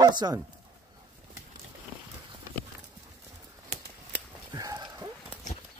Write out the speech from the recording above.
Son.